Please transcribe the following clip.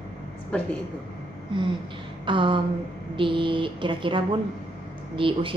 Seperti itu. Di kira-kira Bun, di usia